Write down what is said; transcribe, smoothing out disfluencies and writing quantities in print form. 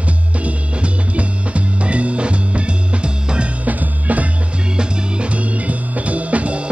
(no speech)